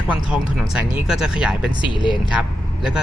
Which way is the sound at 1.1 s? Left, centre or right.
Centre.